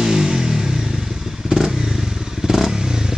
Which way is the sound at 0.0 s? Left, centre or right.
Centre.